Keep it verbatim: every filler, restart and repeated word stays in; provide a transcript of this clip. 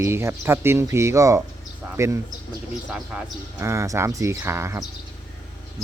ครับ ถ้าตีนผีก็ สาม เป็น มันจะมีสามขาสี่ขา อ่าสามสี่ขาครับ